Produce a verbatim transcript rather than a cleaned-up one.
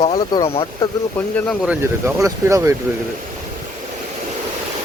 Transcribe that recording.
பாலத்தோட மட்டத்தில் கொஞ்சம் தான் குறைஞ்சிருக்கு. அவ்வளோ ஸ்பீடாக போயிட்டு இருக்குது.